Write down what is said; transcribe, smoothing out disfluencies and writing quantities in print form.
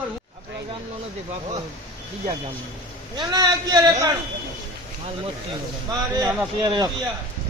આપણા ગામનો નથી બાપુ, બીજા ગામનો. એના 11 91. માલ મસ્તી. 12. આના 13 1.